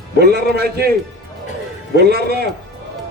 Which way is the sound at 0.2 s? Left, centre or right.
Right.